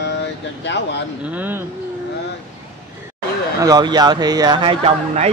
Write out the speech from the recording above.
Cho cháu mình. Ừ. Rồi bây giờ thì hai chồng nãy.